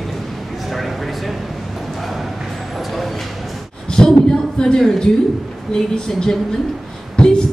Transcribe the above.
Starting pretty soon. Let's go. So without further ado, ladies and gentlemen, please.